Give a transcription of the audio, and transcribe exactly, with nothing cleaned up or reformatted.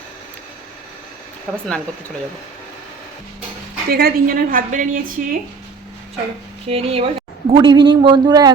তারপর স্নান করতে চলে যাবো। তো এখানে তিনজনের ভাত বেড়ে নিয়েছি, চলো খেয়ে নিই এবার। গুড ইভিনিং বন্ধুরা।